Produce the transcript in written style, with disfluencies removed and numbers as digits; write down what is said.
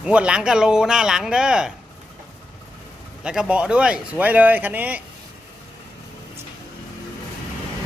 งวดหลังก็โลหน้าหลังเด้อ แล้วก็เบาะด้วย สวยเลยคันนี้